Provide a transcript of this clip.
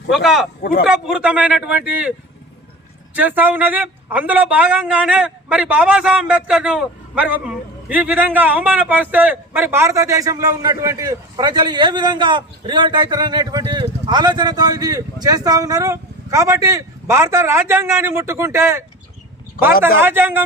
ఒక కుట్రపూరితమైనటువంటి చేస్తా ఉన్నది. అందులో భాగంగానే మరి బాబాసాహెబ్ అంబేద్కర్ ను మరి ఈ విధంగా అవమానపరిస్తే మరి భారతదేశంలో ఉన్నటువంటి ప్రజలు ఏ విధంగా రివోల్ట్ అవుతారు అనేటువంటి ఆలోచనతో ఇది చేస్తా ఉన్నారు. కాబట్టి భారత రాజ్యాంగాన్ని ముట్టుకుంటే భారత రాజ్యాంగం.